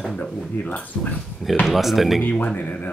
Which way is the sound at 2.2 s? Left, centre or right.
Left.